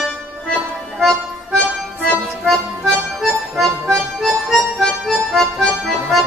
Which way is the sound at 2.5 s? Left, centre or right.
Centre.